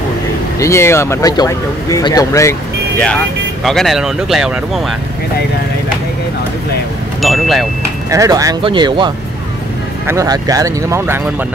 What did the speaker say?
Dĩ nhiên rồi, mình phải trùng riêng. Dạ. Còn cái này là nồi nước lèo nè đúng không ạ? Cái đây là cái nồi nước lèo. Nồi nước lèo. Em thấy đồ ăn có nhiều quá. Anh có thể kể ra những cái món đồ ăn bên mình.